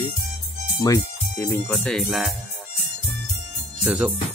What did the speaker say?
mình thì mình có thể là sử dụng.